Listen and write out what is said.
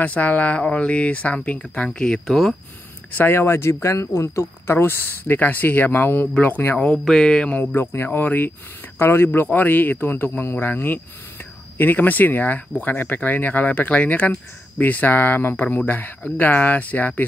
Masalah oli samping ke tangki itu saya wajibkan untuk terus dikasih ya, mau bloknya OB, mau bloknya ori. Kalau di blok ori itu untuk mengurangi ini ke mesin ya, bukan efek lainnya. Kalau efek lainnya kan bisa mempermudah gas ya.